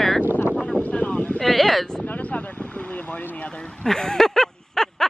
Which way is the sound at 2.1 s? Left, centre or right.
Left.